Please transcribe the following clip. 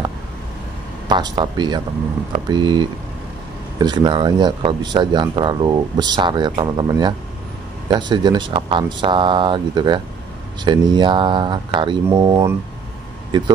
pas tapi ya teman-teman. Tapi jenis kendaraannya kalau bisa jangan terlalu besar ya teman-teman ya. Ya sejenis Avanza gitu ya, Xenia, Karimun itu.